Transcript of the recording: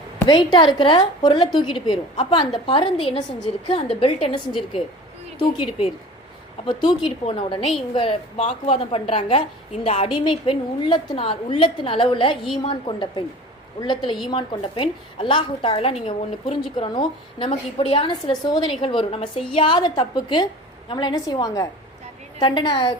வெயிட்டாக இருக்கிற பொருளை தூக்கிட்டு போயிடும். அப்போ அந்த பருந்து என்ன செஞ்சிருக்கு? அந்த பெல்ட் என்ன செஞ்சிருக்கு? தூக்கிட்டு போயிருக்கு. அப்போ தூக்கிட்டு போன உடனே இவங்க வாக்குவாதம் பண்ணுறாங்க. இந்த அடிமை பெண் உள்ளத்தின் அளவில் ஈமான் கொண்ட பெண், உள்ளத்தில் ஈமான் கொண்ட பெண். அல்லாஹு தாலா, நீங்கள் ஒன்று புரிஞ்சுக்கிறணும், நமக்கு இப்படியான சில சோதனைகள் வரும். நம்ம செய்யாத தப்புக்கு நம்மளை என்ன செய்வாங்க? தண்டனை.